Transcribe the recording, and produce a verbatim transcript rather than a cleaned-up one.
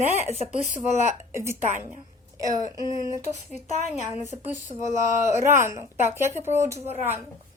Не записувала вітання. Е, Не, не то що вітання, а не записувала ранок. Так, як я проводжу ранок.